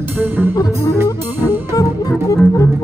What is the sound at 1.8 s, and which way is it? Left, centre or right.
Music, left.